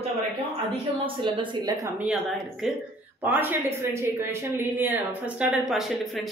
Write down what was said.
பொறுத்த வரைக்கும் அதிகமாக சிலபஸ் இல்லை, கம்மியாக தான் இருக்குது. Partial differential equation, linear first order partial differential.